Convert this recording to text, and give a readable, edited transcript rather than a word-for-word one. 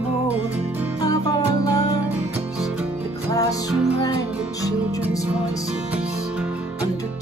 Morning of our lives, the classroom rang with children's voices. Under